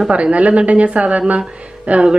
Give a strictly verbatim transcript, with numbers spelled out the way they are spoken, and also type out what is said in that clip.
പറയുന്നത്. അല്ലെന്നുണ്ടെങ്കിൽ ഞാൻ സാധാരണ.